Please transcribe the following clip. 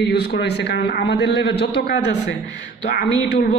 Use করা হয়েছে, কারণ আমাদের ল্যাবে যত কাজ আছে তো আমি টুলবক্স।